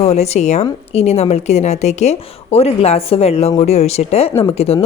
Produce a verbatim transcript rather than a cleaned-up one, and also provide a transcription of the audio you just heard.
പോലെ ചെയ്യാം. ഇനി നമ്മൾക്കിതിനകത്തേക്ക് ഒരു ഗ്ലാസ് വെള്ളം കൂടി ഒഴിച്ചിട്ട് നമുക്കിതൊന്ന്